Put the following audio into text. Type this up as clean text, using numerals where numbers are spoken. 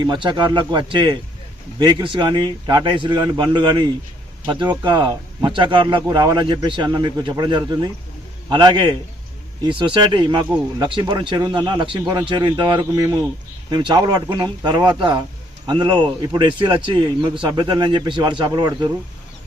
ఈ మత్స్యకారులకు వచ్చే వెహికల్స్ కానీ, టాటా ఏసీలు కానీ, బండ్లు కానీ ప్రతి ఒక్క మత్స్యకారులకు రావాలని చెప్పేసి అన్న మీకు చెప్పడం జరుగుతుంది. అలాగే ఈ సొసైటీ మాకు లక్ష్మీపురం చెరువు ఉందన్న. లక్ష్మీపురం చెరువు ఇంతవరకు మేము చేపలు పట్టుకున్నాం. తర్వాత అందులో ఇప్పుడు ఎస్సీలు వచ్చి మీకు సభ్యతలు అని చెప్పేసి వాళ్ళు చేపలు పడుతారు.